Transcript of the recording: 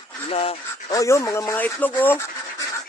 Na, oh, yun, mga itlog oh.